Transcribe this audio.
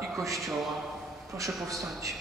I Kościoła. Proszę, powstańcie.